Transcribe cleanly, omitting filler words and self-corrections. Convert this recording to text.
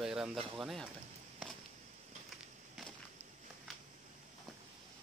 वगैरह अंदर होगा ना यहाँ पे।